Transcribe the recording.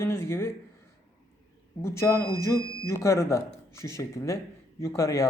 Gördüğünüz gibi bıçağın ucu yukarıda. Şu şekilde yukarıya.